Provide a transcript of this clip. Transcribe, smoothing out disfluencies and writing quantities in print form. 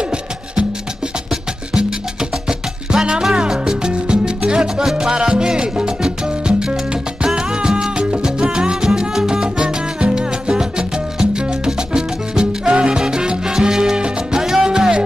Panamá, esto es para ti. ¡Ay, hombre!